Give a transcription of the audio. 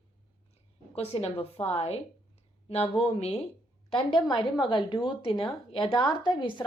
Question number 5. Naomi തന്റെ മരുമകൾ രൂത്തിന് യഥാർത്ഥ.